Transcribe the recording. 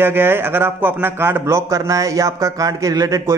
गया है। अगर आपको अपना कार्ड ब्लॉक करना है या आपका कार्ड के रिलेटेड कोई